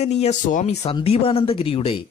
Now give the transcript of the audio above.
സ്വാമി സന്ദീപാനന്ദഗിരിയുടെ.